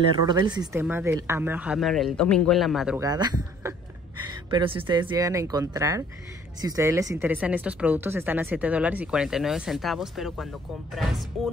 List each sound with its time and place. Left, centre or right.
0.3 s speech: centre
3.1 s speech: centre